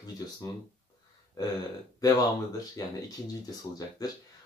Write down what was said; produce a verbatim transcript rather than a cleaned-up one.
Videosunun e, devamıdır. Yani ikinci videosu olacaktır.